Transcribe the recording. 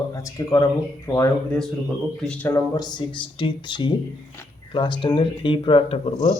আজকে করাবো প্রয়োগ দিয়ে শুরু করব। পৃষ্ঠা নম্বর 63, ক্লাস 10-এর এই প্রয়োগটা করব।